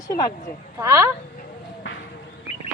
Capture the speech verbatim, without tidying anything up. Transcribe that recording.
লাগছে। তা।